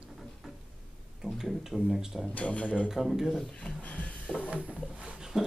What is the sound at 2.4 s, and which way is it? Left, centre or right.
Speech, left.